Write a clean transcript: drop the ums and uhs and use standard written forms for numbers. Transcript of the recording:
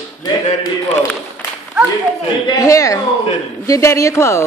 Get Daddy your clothes. Here. Get Daddy your clothes.